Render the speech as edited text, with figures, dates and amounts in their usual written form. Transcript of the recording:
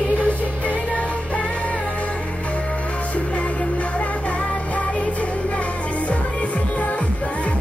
이 도시 뜨거운 밤 신나게 놀아봐. Party tonight. 소리 질러봐.